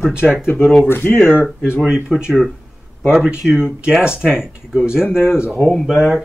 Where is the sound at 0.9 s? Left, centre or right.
Left.